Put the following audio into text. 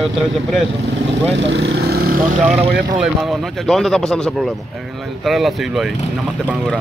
Tres veces preso, no sueltan. Entonces ahora voy al problema. Anoche, ¿Dónde está pasando ese problema? En la entrada del asilo ahí, nada más te van.